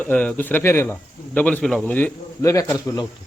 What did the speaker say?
दुसऱ्या फेऱ्याला double speed लावतो, म्हणजे लय बेकार स्पीड लावतो.